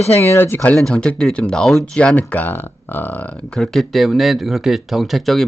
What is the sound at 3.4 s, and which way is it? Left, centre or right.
Speech, centre.